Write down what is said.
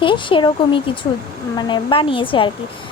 সেরকমই কিছু মানে বানিয়েছে আর কি।